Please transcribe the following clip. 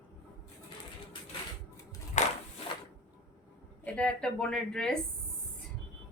এটা একটা বোনের ড্রেস।